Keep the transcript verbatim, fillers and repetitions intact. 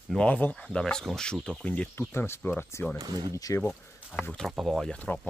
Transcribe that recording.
Nuovo, da me sconosciuto, quindi è tutta un'esplorazione. Come vi dicevo, avevo troppa voglia, troppa.